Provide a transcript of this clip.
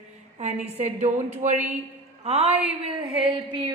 And he said, "Don't worry, I will help you."